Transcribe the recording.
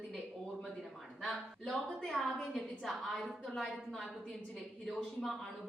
ഓർമ്മ ദിനമാണിന്ന്. ലോകത്തെ ആകെ ഞെട്ടിച്ച 1945 ഹിരോഷിമ അണു